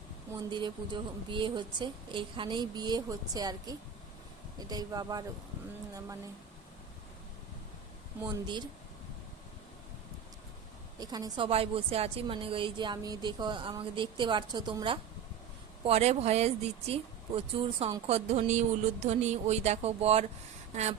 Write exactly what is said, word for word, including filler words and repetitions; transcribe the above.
মন্দিরে পুজো বিয়ে হচ্ছে, এইখানেই বিয়ে হচ্ছে আর কি। এটাই বাবার মানে মন্দির। এখানে সবাই বসে আছি, মানে এই যে আমি দেখো, আমাকে দেখতে পারছো তোমরা, পরে ভয়েস দিচ্ছি। প্রচুর শঙ্খধ্বনি, উলুধ্বনি। ওই দেখো বর।